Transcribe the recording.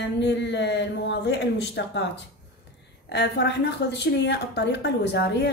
من المواضيع المشتقات. فراح ناخذ شنو هي الطريقة الوزارية.